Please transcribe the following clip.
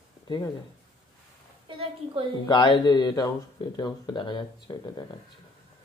ঠিক আছে। এটা কি করলি? গায়ে যে এটা অংশ, পেটের অংশটা দেখা যাচ্ছে, ওইটা দেখাচ্ছে।